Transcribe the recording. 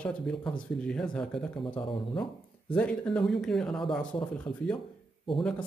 بالقفز في الجهاز هكذا كما ترون هنا، زائد أنه يمكنني أن أضع الصورة في الخلفية وهناك.